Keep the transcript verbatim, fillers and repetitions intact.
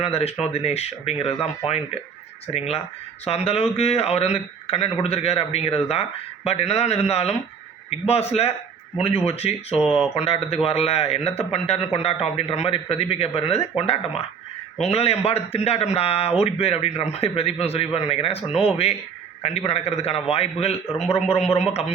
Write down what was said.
There is no Dinesh அப்படிங்கிறது தான் point, சரிங்களா? ஸோ அந்தளவுக்கு அவர் வந்து கண்டென்ட் கொடுத்துருக்காரு அப்படிங்கிறது தான். பட் என்னதான் இருந்தாலும் பிக் பாஸில் முடிஞ்சு போச்சு. ஸோ கொண்டாட்டத்துக்கு வரல, என்னத்தை பண்ணிட்டாருன்னு கொண்டாட்டம் அப்படின்ற மாதிரி பிரதீப் கேட்பார். என்னது கொண்டாட்டமா? உங்களால் என் பாடு திண்டாட்டம்டா, ஓடி போயிரு அப்படின்ற மாதிரி பிரதீப் சொல்லிப்பார் நினைக்கிறேன். ஸோ நோ வே, கண்டிப்பாக நடக்கிறதுக்கான வாய்ப்புகள் ரொம்ப ரொம்ப ரொம்ப ரொம்ப கம்மி.